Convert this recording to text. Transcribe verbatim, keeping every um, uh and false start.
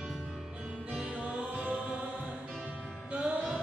And then on. No.